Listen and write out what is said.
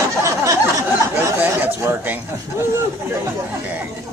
Good thing it's working. Okay.